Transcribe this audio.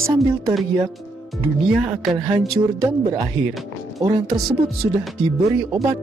Sambil teriak, dunia akan hancur dan berakhir. Orang tersebut sudah diberi obat.